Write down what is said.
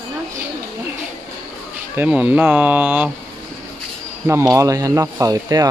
Peb mus noj mov los yog noj fawm tej os.